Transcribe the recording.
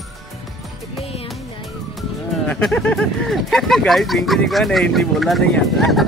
Guys Pinku जी को ना हिंदी बोलना नहीं आता।